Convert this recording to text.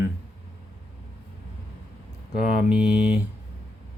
ก็มี